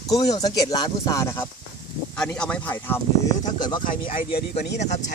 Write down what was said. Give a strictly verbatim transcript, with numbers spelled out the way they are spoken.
คุณผู้ชมสังเกตร้านพุทรานะครับ อันนี้เอาไม้ไผ่ทำหรือถ้าเกิดว่าใครมีไอเดียดีกว่านี้นะครับ